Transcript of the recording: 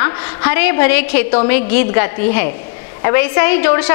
हरे भरे खेतों में गीत गाती है। वैसा ही जोड़।